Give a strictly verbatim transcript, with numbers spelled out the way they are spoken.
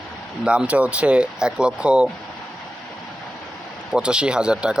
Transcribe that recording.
দামটা হচ্ছে এক লক্ষ পঁচাশি হাজার টাকা।